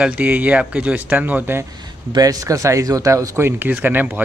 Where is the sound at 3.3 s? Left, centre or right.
Right.